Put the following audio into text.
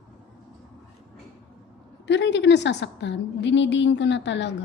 Pero hindi ka nasasaktan. Dinidiin ko na talaga.